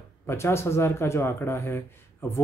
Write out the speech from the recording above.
50,000 का जो आंकड़ा है वो।